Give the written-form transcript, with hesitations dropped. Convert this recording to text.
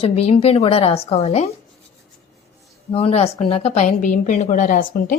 కొంచెం బియ్యం పిండి కూడా రాసుకోవాలి. నూనె రాసుకున్నాక పైన బియ్యం పిండి కూడా రాసుకుంటే.